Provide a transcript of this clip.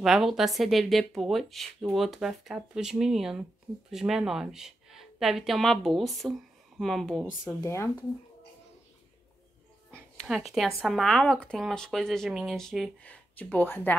Vai voltar a ser dele depois, e o outro vai ficar pros meninos, pros menores. Deve ter uma bolsa dentro. Aqui tem essa mala, que tem umas coisas minhas de bordar.